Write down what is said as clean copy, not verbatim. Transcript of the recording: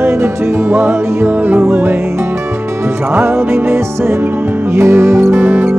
To do while you're away, 'cause I'll be missing you.